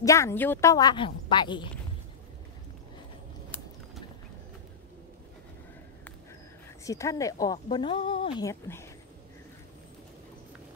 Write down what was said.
ย่านอยู่แต่ว่าหังไป สิทันได้ออกบ่น้อเห็ดนี่